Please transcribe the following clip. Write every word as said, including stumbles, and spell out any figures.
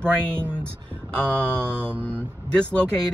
Sprained, um, dislocated.